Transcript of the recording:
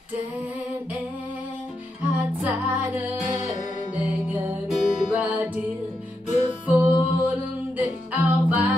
Denn er hat seinen Engeln über dir befohlen, dich auf